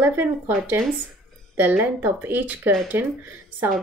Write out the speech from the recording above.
11 curtains, the length of each curtain shall